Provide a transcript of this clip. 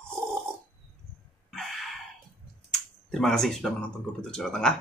Terima kasih sudah menonton Bobotoh Jawa Tengah.